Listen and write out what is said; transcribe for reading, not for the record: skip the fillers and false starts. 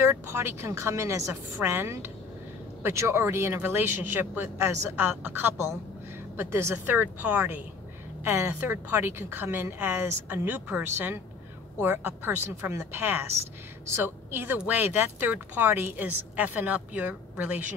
Third party can come in as a friend, but you're already in a relationship with as a couple, but there's a third party, and a third party can come in as a new person or a person from the past. So either way, that third party is effing up your relationship.